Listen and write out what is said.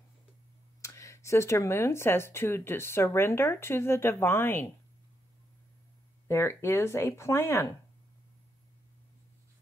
Sister Moon says to surrender to the divine. There is a plan.